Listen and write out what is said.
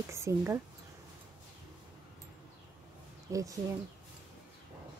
एक सिंगल, एक ही।